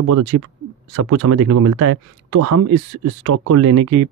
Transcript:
बहुत अच्छी सब कुछ हमें देखने को मिलता है, तो हम इस स्टॉक को लेने की।